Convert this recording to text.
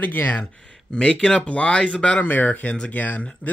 Again, making up lies about Americans again.